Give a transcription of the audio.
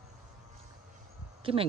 Cái mảnh.